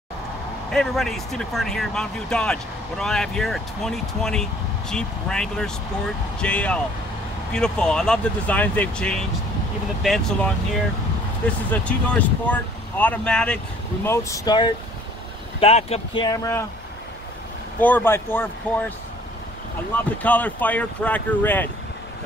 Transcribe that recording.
Hey everybody, Steve McFarland here at Mountain View Dodge. What do I have here? A 2020 Jeep Wrangler Sport JL. Beautiful. I love the designs they've changed, even the vents along here. This is a two-door Sport, automatic, remote start, backup camera, 4x4 of course. I love the color Firecracker Red.